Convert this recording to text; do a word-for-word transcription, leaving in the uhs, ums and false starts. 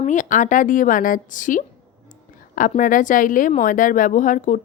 আমি আটা দিয়ে বানাচ্ছি, আপনারা চাইলে ময়দার ব্যবহার করতে।